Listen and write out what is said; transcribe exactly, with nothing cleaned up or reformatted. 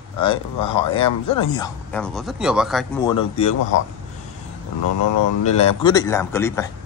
Đấy, và hỏi em rất là nhiều. Em có rất nhiều bác khách mua nâng tiếng và hỏi nó, nó, nó nên là em quyết định làm clip này.